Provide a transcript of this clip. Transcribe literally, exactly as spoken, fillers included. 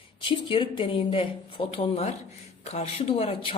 Çift yarık deneyinde fotonlar karşı duvara